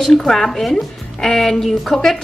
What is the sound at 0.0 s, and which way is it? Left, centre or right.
A woman's voice, centre.